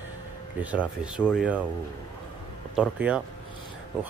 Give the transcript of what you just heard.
اللي صرا في سوريا وتركيا.